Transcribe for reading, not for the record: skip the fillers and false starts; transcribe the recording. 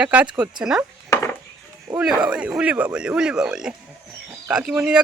কাজ করছে না। উলি বাবালি উলি বাবালি উলি বাবালি, কাকিমণিরা।